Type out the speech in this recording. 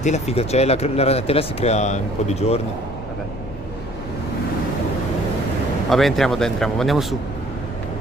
Tela figa, cioè la ragnatela si crea in un po' di giorni. Vabbè. Vabbè, entriamo, dai, entriamo, andiamo su.